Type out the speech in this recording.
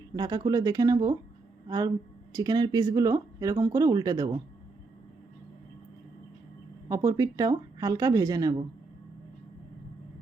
ঢাকা খুলে দেখে নেব আর চিকেনের পিসগুলো এরকম করে উল্টে দেব। অপর পিঠটাও হালকা ভেজে নেব।